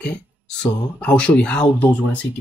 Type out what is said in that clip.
Okay, so I'll show you how those, when I say.